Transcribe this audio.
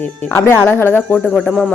அப்படியே அழகழகாக கோட்டம் கோட்டமாக.